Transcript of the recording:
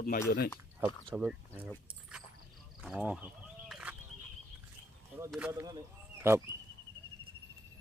มาโยนให้ ครับขับรถครับ อ๋อครับ เรายืนรอตรงนั้นเลย ครับ